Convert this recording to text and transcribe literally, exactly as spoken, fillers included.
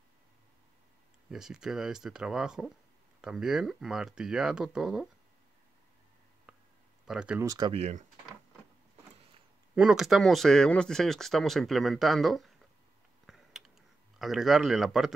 Y así queda este trabajo. También martillado todo para que luzca bien. Uno que estamos, eh, unos diseños que estamos implementando, agregarle en la parte